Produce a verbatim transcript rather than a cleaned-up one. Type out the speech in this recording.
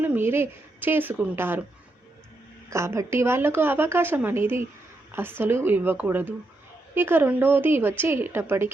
మీరే చేసుకుంటారు. కాబట్టి వాళ్లకు అవకాశం అనేది అస్సలు ఇవ్వకూడదు. ఇక రెండవది వచ్చేటప్పటికి.